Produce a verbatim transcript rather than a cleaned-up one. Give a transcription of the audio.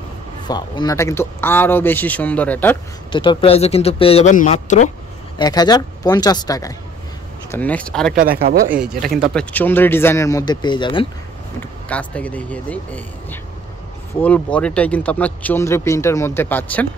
ওড়নাটা কিন্তু আরও বেশি সুন্দর এটার। তো এটার প্রাইসও কিন্তু পেয়ে যাবেন মাত্র এক হাজার পঞ্চাশ টাকায়। তো নেক্সট আরেকটা দেখাবো, এই যেটা কিন্তু আপনার চন্দ্রী ডিজাইনের মধ্যে পেয়ে যাবেন। একটু কাছ থেকে দেখিয়ে দিই, এই ফুল বডিটাই কিন্তু আপনার চন্দ্রী প্রিন্টের মধ্যে পাচ্ছেন।